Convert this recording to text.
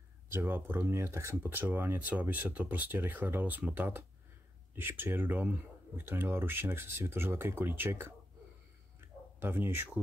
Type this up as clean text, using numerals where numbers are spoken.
dřevo a podobně, tak jsem potřeboval něco, aby se to prostě rychle dalo smotat. Když přijedu dom, bych to nedělal ručně, tak jsem si vytvořil takový kolíček. Na vnějšku.